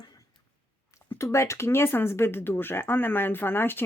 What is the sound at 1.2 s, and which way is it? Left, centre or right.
Speech, left.